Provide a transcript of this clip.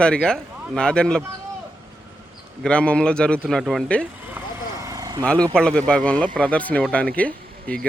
సరిగా నాదెండ్ల గ్రామంలో జరుగుతున్నటువంటి నాలుగు పళ్ళ విభాగంలో ప్రదర్శన ఇవ్వడానికి ఈ.